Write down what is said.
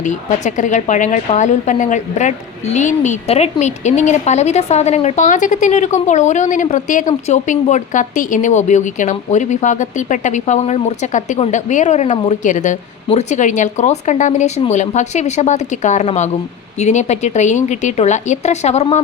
പച്ചക്കറികൾ, പഴങ്ങൾ, പാലുൽപ്പന്നങ്ങൾ, bread, lean meat, red meat എന്നിങ്ങനെ പലവിധ സാധനങ്ങൾ പാചകത്തിനൊരുക്കുമ്പോൾ ഓരോന്നിനും പ്രത്യേകം ചോപ്പിംഗ് ബോർഡ്, കത്തി എന്നിവ ഉപയോഗിക്കണം. ഒരു വിഭാഗത്തിൽപ്പെട്ട വിഭവങ്ങൾ മുറിച്ച കത്തി കൊണ്ട് വേറൊരെണ്ണം മുറിക്കരുത്. മുറിച്ചു കഴിഞ്ഞാൽ ക്രോസ് കണ്ടാമിനേഷൻ മൂലം ഭക്ഷ്യവിഷബാധയ്ക്ക് കാരണമാകും. ഇതിനെപ്പറ്റി ട്രെയിനിങ് കിട്ടിയിട്ടുള്ള എത്ര ഷവർമ.